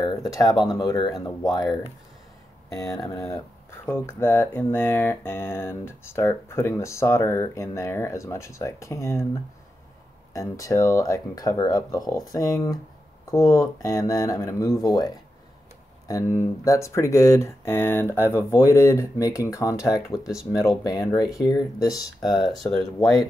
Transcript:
The tab on the motor and the wire. And I'm going to poke that in there and start putting the solder in there as much as I can until I can cover up the whole thing. Cool, and then I'm going to move away. And that's pretty good, and I've avoided making contact with this metal band right here. This, so there's white.